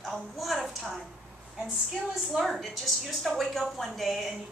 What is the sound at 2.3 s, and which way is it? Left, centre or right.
A woman's voice, centre.